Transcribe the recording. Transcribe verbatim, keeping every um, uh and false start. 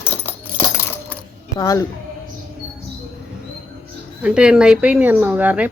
పాలు అంటే నిన్న అయిపోయింది అన్నావు. రేపు.